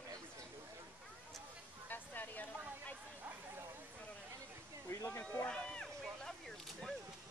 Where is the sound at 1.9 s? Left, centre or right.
Left.